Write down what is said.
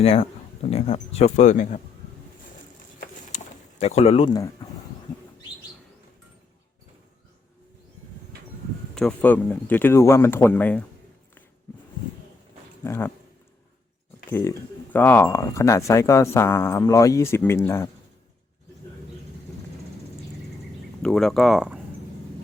เนี่ยตัวนี้ครับโชเฟอร์เนี่ยครับ แต่คนละรุ่นนะ โชเฟอร์เหมือนกันเดี๋ยวจะดูว่ามันทนไหม นะครับ โอเค ก็ขนาดไซส์ก็320มิลนะครับ ดูแล้วก็